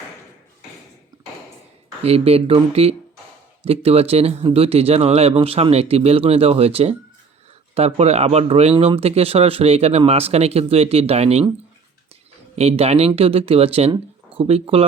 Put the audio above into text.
এই বেডরুমটি দেখতে পাচ্ছেন দুইটি জানালা এবং সামনে একটি বেলকনি দেওয়া হয়েছে। তারপরে আবার ড্রয়িং রুম থেকে সরাসরি এখানে মাঝখানে কিন্তু এটি ডাইনিং। এই ডাইনিংটিও দেখতে পাচ্ছেন খুবই খোলা।